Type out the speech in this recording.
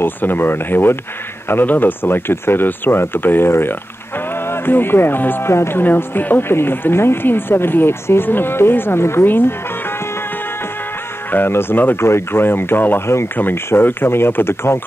Cinema in Hayward and at other selected theaters throughout the Bay Area. Bill Graham is proud to announce the opening of the 1978 season of Days on the Green. And there's another great Graham Gala homecoming show coming up at the Concord.